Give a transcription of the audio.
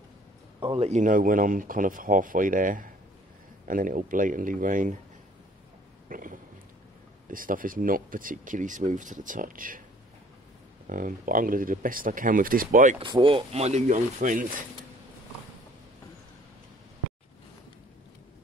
I'll let you know when I'm kind of halfway there, and then it'll blatantly rain. This stuff is not particularly smooth to the touch. But I'm going to do the best I can with this bike for my new young friend.